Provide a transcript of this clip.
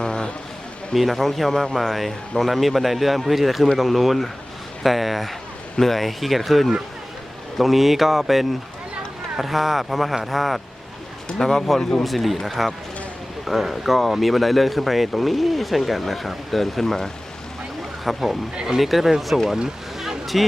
มีนักท่องเที่ยวมากมาย ตรงนั้นมีบันไดเลื่อนเพื่อที่จะขึ้นไปตรงนู้น แต่เหนื่อยขี้เกียจขึ้น ตรงนี้ก็เป็น พระธาตุพระมหาธาตุ นภพลภูมิสิรินะครับ ก็มีบันไดเลื่อนขึ้นไปตรงนี้เช่นกันนะครับ เดินขึ้นมา ครับผมอันนี้ก็จะเป็นสวน ที่